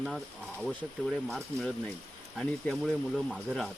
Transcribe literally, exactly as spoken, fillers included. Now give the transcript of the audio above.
आवश्यक तेवढे मार्क मिळत नाही आणि त्यामुळे मुलं मागं राहतात.